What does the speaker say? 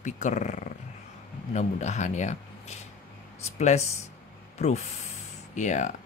Speaker, mudah-mudahan ya. Splash proof ya.